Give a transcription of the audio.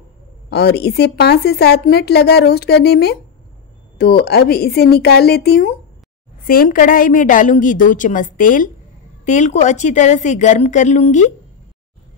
और इसे 5 से 7 मिनट लगा रोस्ट करने में। तो अब इसे निकाल लेती हूँ। सेम कढ़ाई में डालूंगी 2 चम्मच तेल। तेल को अच्छी तरह से गर्म कर लूँगी।